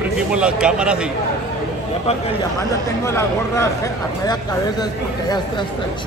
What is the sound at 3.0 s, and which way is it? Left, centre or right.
Speech, centre.